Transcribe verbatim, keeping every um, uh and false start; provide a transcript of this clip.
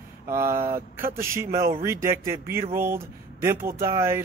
Uh, cut the sheet metal, redecked it, bead rolled, dimple dyed.